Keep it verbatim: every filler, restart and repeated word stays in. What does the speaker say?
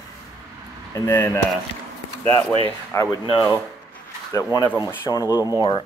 And then uh, that way I would know that one of them was showing a little more.